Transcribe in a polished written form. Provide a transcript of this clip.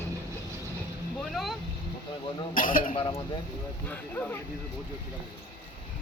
বনু। প্রথমে বলো, বড় মেম্বার আমাদের।